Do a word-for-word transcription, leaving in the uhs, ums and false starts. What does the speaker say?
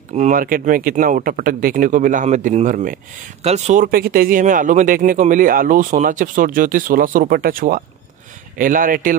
Market में कितना उठापटक देखने को मिला हमें दिन भर में। कल सौ रुपये की तेज़ी हमें आलू में देखने को मिली। आलू सोना चिप्स और ज्योति सोलह सौ रुपये टच हुआ। L R A T L.